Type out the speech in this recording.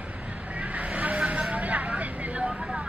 ไม่อยากให้เสร็จแล้วก็นอน